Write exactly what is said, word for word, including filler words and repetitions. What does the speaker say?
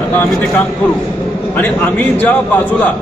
आता आम्ही ते काम करू आणि आम्ही ज्या बाजूला.